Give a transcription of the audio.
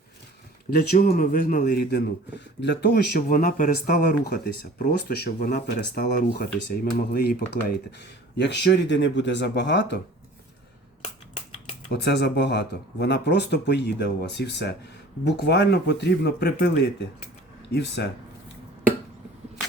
Для чого ми вигнали рідину? Для того, щоб вона перестала рухатися. Просто щоб вона перестала рухатися і ми могли її поклеїти. Якщо рідини буде забагато, оце забагато, вона просто поїде у вас і все. Буквально потрібно припилити. І все.